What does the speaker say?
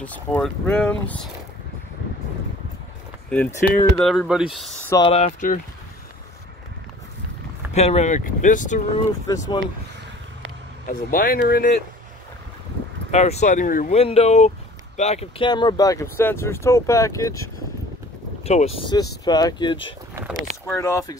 Sport rims. The interior that everybody sought after. Panoramic Vista roof. This one has a liner in it. Power sliding rear window. Backup camera, backup sensors, tow package, tow assist package. All squared off.